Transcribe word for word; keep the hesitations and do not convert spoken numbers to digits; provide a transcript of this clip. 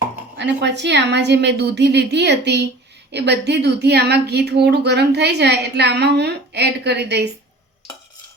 અને પછી આમાં જે મેં દૂધી લીધી હતી એ બધી દૂધી આમાં ઘી થોડું ગરમ થઈ જાય એટલે આમાં હું એડ કરી દઈશ.